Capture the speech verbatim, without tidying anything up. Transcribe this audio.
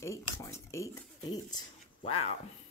eight point eight eight. Wow.